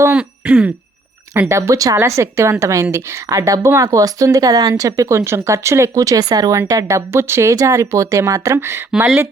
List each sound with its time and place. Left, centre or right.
0.1 s throat clearing: centre
1.4 s speech: right
6.5 s speech: right
8.9 s speech: centre